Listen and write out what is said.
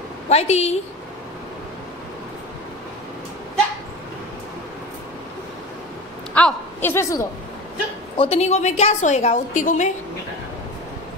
वाइटी आओ इसमें सुतो। उतनी को मैं क्या सोएगा, उतनी को मैं।